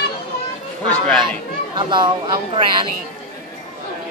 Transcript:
Who's Granny? Hello, I'm Granny.